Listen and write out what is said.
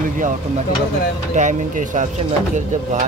लीजिए ऑटोमेटिक अपने टाइमिंग के हिसाब से मटेरियल जब बाहर।